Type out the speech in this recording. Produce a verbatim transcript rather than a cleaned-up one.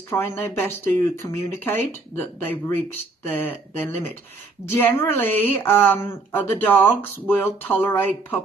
Trying their best to communicate that they've reached their, their limit. Generally, um, other dogs will tolerate puppies.